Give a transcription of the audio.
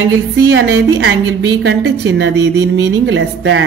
Angle C అనేది angle B కంటే చిన్నది, దీని meaning less than.